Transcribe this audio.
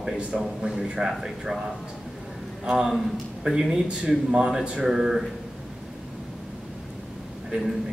Based on when your traffic dropped. But you need to monitor. I didn't.